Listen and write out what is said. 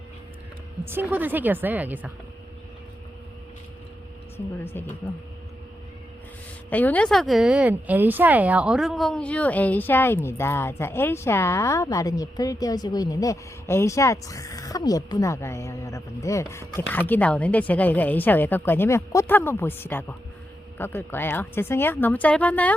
친구들 새겼어요, 여기서. 친구를 새기고. 자, 요 녀석은 엘샤예요. 얼음공주 엘샤입니다. 자, 엘샤 마른 잎을 떼어주고 있는데 엘샤 참 예쁜 아가예요, 여러분들. 이렇게 각이 나오는데 제가 이거 엘샤 왜 갖고 왔냐면 꽃 한번 보시라고 꺾을 거예요. 죄송해요. 너무 짧았나요?